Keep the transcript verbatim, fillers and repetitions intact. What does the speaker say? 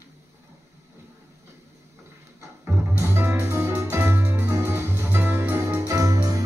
(no speech)